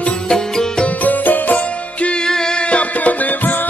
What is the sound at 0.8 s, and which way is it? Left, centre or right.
Music, left.